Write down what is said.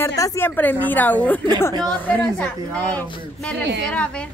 Siempre mira uno. No, pero o sea, me refiero a ver.